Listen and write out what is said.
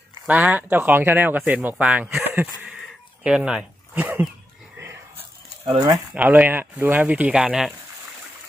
มาฮะ เจ้าของ channel เกษตรหมวกฟาง เชิญหน่อย เอาเลยไหม เอาเลยฮะ ดูฮะวิธีการนะฮะ